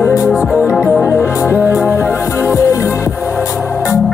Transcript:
Girl, I like the way you.